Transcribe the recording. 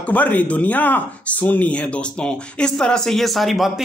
अकबर री दुनिया सूनी है। दोस्तों, इस तरह से ये सारी बातें।